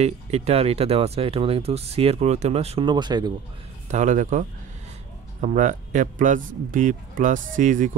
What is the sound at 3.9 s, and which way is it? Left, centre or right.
Speech, right.